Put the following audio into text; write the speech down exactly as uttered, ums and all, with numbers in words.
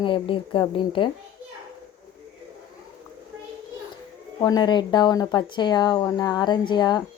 எப்படி இருக்குது அப்படின்ட்டு. ஒன்று ரெட்டாக, ஒன்று பச்சையாக, ஒன்று ஆரஞ்சியாக.